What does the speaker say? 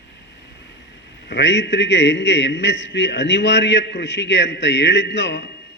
ರೈತರಿಗೆ ಹೆಂಗೆ MSP ಅನಿವಾರ್ಯ ಕೃಷಿಗೆ ಅಂತ ಹೇಳಿದ್ನೋ.